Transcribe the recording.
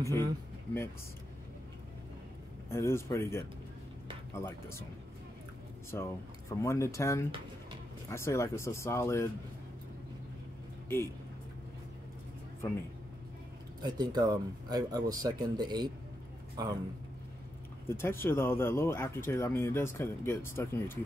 Cake mix. It is pretty good. I like this one. So from 1 to 10, I say like it's a solid 8 for me. I think I will second the 8. The texture though, the little aftertaste, I mean, it does kind of get stuck in your teeth.